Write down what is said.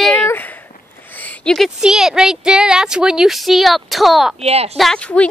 There. You can see it right there. That's when you see up top. Yes. That's when.